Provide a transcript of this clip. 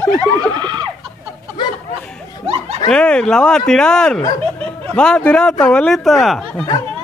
¡Ey! ¡La va a tirar! ¡Va a tirar a tu abuelita!